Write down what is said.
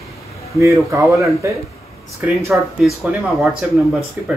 మీరు కావాలంటే screen shot తీసుకొని మా వాట్సాప్ నెంబర్స్కి.